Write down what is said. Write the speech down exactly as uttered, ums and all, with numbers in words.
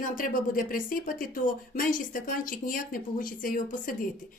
Нам треба буде присипати, то менший стаканчик ніяк не вийде його посадити.